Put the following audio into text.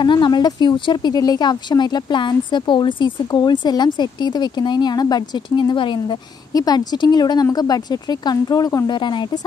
കാരണം നമ്മളുടെ ഫ്യൂച്ചർ പീരീഡിലേക്ക് ആവശ്യമായിട്ടുള്ള plans, policies, goals എല്ലാം സെറ്റ് ചെയ്ത് വെക്കുന്നതിനെയാണ് ബഡ്ജറ്റിംഗ് എന്ന് പറയുന്നത്. ഈ ബഡ്ജറ്റിങ്ങിലൂടെ നമുക്ക് ബഡ്ജറ്ററി കൺട്രോൾ കൊണ്ടുവരാനായിട്ട്.